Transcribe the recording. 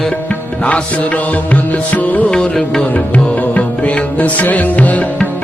Nasro Mansoor Guru Gobind Singh.